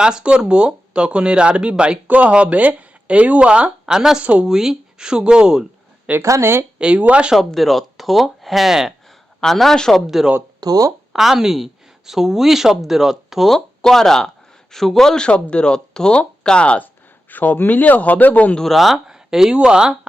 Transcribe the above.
কাজ করব, তখন এর আরবি বাক্য হবে এইওয়া আনা সৌই সুগোল। এখানে এইওয়া শব্দের অর্থ হ্যাঁ, আনা শব্দের অর্থ আমি, সৌই শব্দের অর্থ করা, সুগল শব্দের অর্থ কাজ। সব মিলিয়ে হবে বন্ধুরা এইওয়া।